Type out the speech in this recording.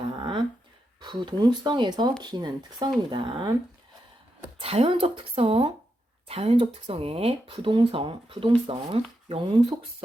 부동성에서 기는 특성입니다. 자연적 특성의 부동성, 영속성.